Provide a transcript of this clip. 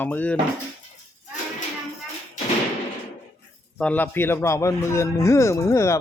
มื้ออื่น ต้อนรับพี่รับน้องวันมื้ออื่น มื้อฮื้อ มื้อฮื้อครับ